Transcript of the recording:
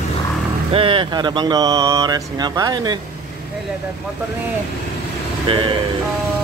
Ada Bang Dores, ngapain nih? Lihat motor nih. Oke.